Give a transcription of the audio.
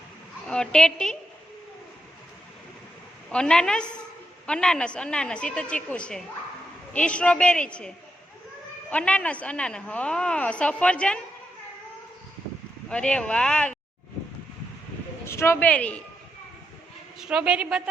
ટેટી, અનાનસ, અનાનસ, અનાનસ. એ તો ચીકુ છે, એ સ્ટ્રોબેરી છે. અનાનસ, અનાનસ. હા, સફરજન. અરે વાહ. સ્ટ્રોબેરી, સ્ટ્રોબેરી બતાવ.